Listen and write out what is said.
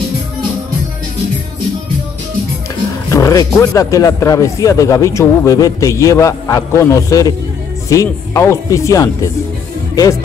Recuerda que la travesía de Gabicho VB te lleva a conocer sin auspiciantes.